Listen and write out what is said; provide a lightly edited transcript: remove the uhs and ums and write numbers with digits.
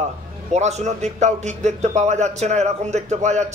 পড়াশুনোর দিকটাও ঠিক দেখতে পাওয়া যাচ্ছে না, এরকম দেখতে পাওয়া যাচ্ছে।